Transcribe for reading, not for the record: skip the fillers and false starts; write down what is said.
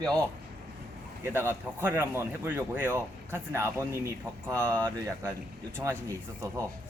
벽에다가 벽화를 한번 해보려고 해요. 칸슨의 아버님이 벽화를 약간 요청하신 게 있었어서.